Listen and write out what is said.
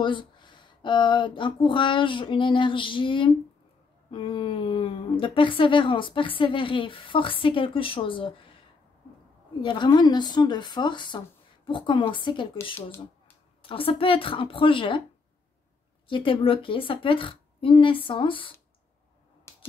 Un courage, une énergie de persévérance, persévérer, forcer quelque chose. Il y a vraiment une notion de force pour commencer quelque chose. Alors ça peut être un projet qui était bloqué, ça peut être une naissance.